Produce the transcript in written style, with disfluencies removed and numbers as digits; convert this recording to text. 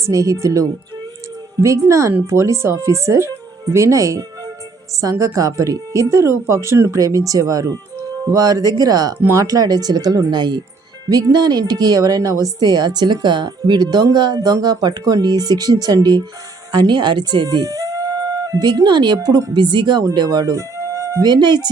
స్నేహితులు. Vignan police officer, Vinay సంఘ కాపరి. ఇద్దరు పక్షులను ప్రేమించేవారు. వారి దగ్గర మాట్లాడే చిలుకలు ఉన్నాయి. విజ్ఞాన్ ఇంటికి ఎవరైనా వస్తే ఆ చిలుక వీడు దొంగ దొంగ, పట్టుకోండి, శిక్షించండి అని అరిచేది. విజ్ఞాన్ ఎప్పుడు బిజీగా ఉండేవాడు. వినయ్.